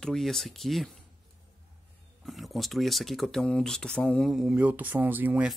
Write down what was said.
Construí esse aqui. Eu construí esse aqui que eu tenho um dos tufão, o meu tufãozinho, um.